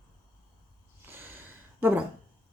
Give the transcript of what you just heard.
Dobra.